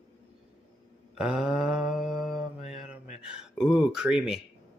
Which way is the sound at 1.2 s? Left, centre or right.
Centre.